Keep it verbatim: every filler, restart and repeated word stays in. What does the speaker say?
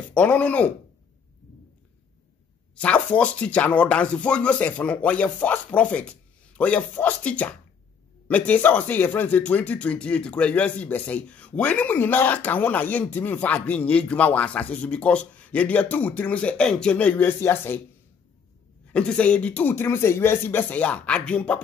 Ɔno no no saa false teacher no, ɔdansefoɔ Joseph no, ɔyɛ false prophet, ɔyɛ false teacher. Mete sɛ ɔsɛ yɛ friend sɛ twenty twenty-eight kura wiase bɛsɛe. Weinom nyinaa ka ho na yɛntumi mfa adwen nyɛ adwuma wɔ asase so, because yɛde ato wo tirim sɛ ɛnkyɛ na wiase asɛe. Nti sɛ yɛde to wo tirim sɛ wiase bɛsɛe a, adwen papa.